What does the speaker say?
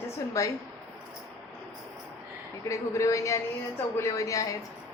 सुनबाई इकडे घुगरे वहिनी आणि चौगुले वहिनी आहेत.